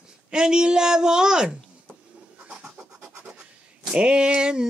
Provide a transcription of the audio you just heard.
And 11. And